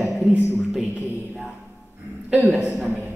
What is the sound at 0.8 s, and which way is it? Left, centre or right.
Speech, centre.